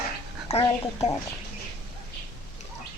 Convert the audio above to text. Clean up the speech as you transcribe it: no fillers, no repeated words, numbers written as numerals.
কামড় দিতে পারি।